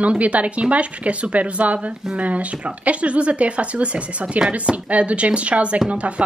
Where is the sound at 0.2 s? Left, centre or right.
Right.